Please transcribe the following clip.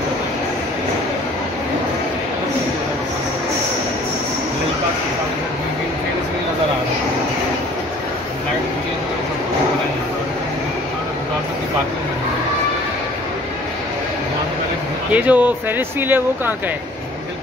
नजर आ रहा है, लाइट भी चेंज हो रही, सब कुछ हो रहा है यहाँ पर। सामने की पार्किंग बनी है। यहाँ से पहले ये जो फेरिस व्हील है वो कहाँ का है?